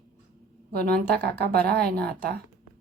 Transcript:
गुणवंता काका बरा आहे ना आता?